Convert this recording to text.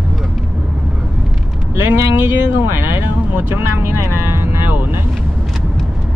Lên nhanh đi chứ không phải đấy đâu, 1.5 như này là ổn đấy.